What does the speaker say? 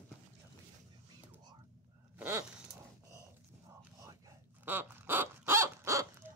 If you are. Oh, I got.